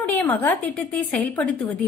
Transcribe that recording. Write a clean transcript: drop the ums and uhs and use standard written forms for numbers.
மகா திட்டத்தை செயல்படுத்துவதில்.